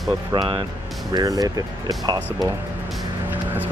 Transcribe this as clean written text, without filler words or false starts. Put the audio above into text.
Up front, rear lip if possible. That's